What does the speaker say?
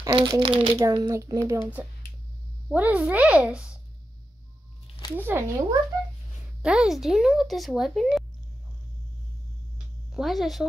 And I think it's gonna be done like maybe on. What is this? Is this a new weapon? Guys, do you know what this weapon is? Why is it so